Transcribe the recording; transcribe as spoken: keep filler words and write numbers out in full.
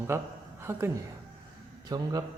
견갑하근이에요. 견갑.